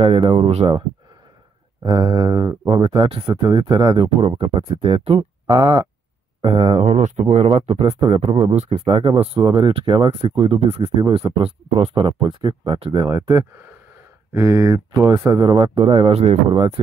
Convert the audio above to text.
Dalje naoružava. Ometači satelita rade u punom kapacitetu, a ono što verovatno predstavlja problem ruskim snagama su američki avaksi koji dubinski snimaju sa prostora Poljske, znači ne lete. I to je sad verovatno najvažnija informacija.